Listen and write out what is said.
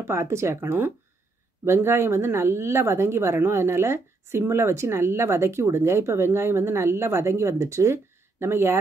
பார்த்து சேர்க்கணும். வெங்காயம் வந்து நல்லா வதங்கி வரணும். அதனால் சிம்மில் வச்சு நல்லா வதக்கி விடுங்க. இப்போ வெங்காயம் வந்து நல்லா வதங்கி வந்துட்டு நம்ம.